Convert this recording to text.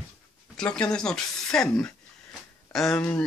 Klockan är snart 5.